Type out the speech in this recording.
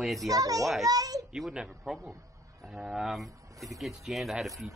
The other way, you wouldn't have a problem. If it gets jammed, I had a few.